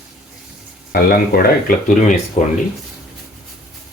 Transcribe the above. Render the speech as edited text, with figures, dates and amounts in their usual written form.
అల్లం కూడా ఇట్లా తురిమేసుకోండి.